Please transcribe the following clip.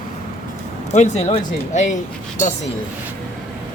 Oil seal, oil seal. Ay, dust seal.